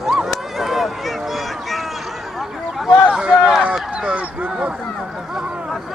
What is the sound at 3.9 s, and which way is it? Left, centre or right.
Dog, right.